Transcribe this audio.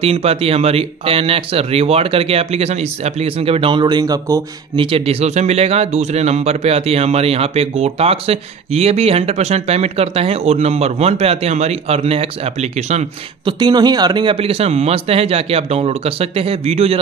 3 पे आती है हमारी 10x reward करके एप्लीकेशन, इस एप्लीकेशन का भी डाउनलोड लिंक आपको नीचे डिस्क्रिप्शन मिलेगा। दूसरे नंबर पे आती है हमारे यहाँ पे गोटाक्स, ये भी 100% पेमेंट करता है। और नंबर 1 पे आती है हमारी अर्नेक्स एप्लीकेशन। तो तीनों ही अर्निंग एप्लीकेशन मस्त है, जाके आप डाउनलोड कर सकते हैं। वीडियो जरा।